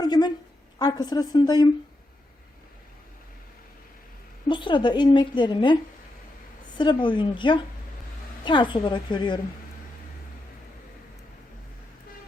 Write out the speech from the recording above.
Örgümün arka sırasındayım. Bu sırada ilmeklerimi sıra boyunca ters olarak örüyorum.